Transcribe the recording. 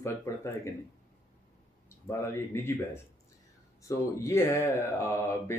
फ़र्क पड़ता है कि नहीं? बहरहाल ये एक निजी बहस है। सो ये है।